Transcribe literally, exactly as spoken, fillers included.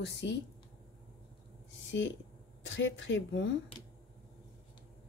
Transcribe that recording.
Aussi, c'est très très bon.